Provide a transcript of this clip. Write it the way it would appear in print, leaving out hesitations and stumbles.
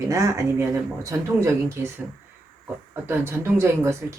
아니면은 뭐 전통적인 계승, 어떤 전통적인 것을.